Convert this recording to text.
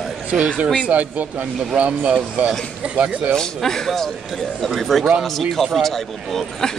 So is there a side book on the rum of Black Sails? Well, yeah, it'll be a very classy coffee table book.